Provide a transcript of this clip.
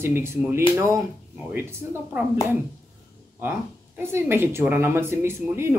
Si Mygz Molino, oh, it's not a problem. Ah? Kasi may hitsura naman si Mygz Molino.